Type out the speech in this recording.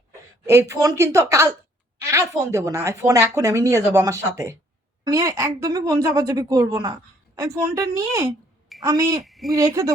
এই ফোন কিন্তু কাল আর ফোন দেবো না, এই ফোন এখন আমি নিয়ে যাবো আমার সাথে। আমি আর একদমই ফোন চাপাচাপি করবো না। আমি ফোনটা নিয়ে আমি রেখে দেবো।